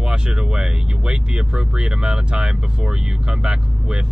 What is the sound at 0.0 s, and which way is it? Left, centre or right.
Speech, right.